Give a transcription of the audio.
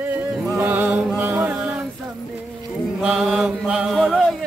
Mwana na Nzambe. Kumama. Nkolo.